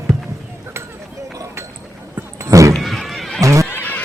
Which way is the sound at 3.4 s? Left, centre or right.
Right.